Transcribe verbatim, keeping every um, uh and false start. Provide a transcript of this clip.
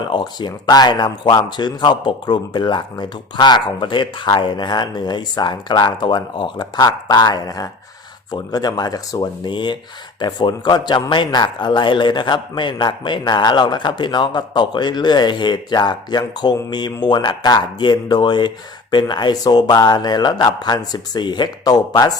ออกเฉียงใต้นำความชื้นเข้าปกคลุมเป็นหลักในทุกภาคของประเทศไทยนะฮะเหนืออีสานกลางตะวันออกและภาคใต้นะฮะ ฝนก็จะมาจากส่วนนี้ แต่ฝนก็จะไม่หนักอะไรเลยนะครับ ไม่หนักไม่หนาหรอกนะครับ พี่น้องก็ตกเรื่อยๆเหตุจากยังคงมีมวลอากาศเย็นโดยเป็นไอโซบาร์ในระดับ หนึ่งพันสิบสี่ เฮกโตปาส